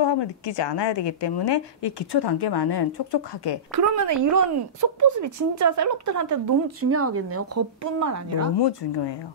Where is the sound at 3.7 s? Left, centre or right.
Right.